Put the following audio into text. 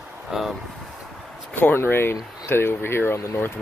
It's pouring rain today over here on the north.